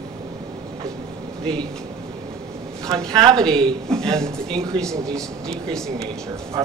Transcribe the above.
The concavity and the increasing decreasing nature are